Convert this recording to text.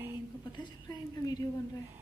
इनको पता चल रहा है इनका वीडियो बन रहा है।